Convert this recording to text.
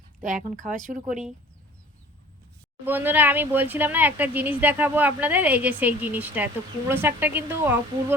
তো এখন খাওয়া শুরু করি। বন্ধুরা, আমি বলছিলাম না একটা জিনিস দেখাবো আপনাদের, এই যে সেই জিনিসটা। তো কুমড়ো শাকটা কিন্তু অপূর্ব।